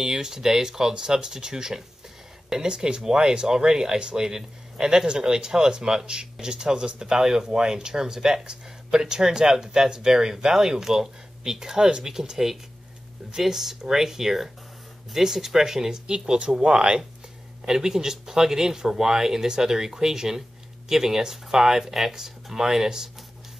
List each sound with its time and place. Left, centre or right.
0.0 s speech: centre
16.1 s speech: right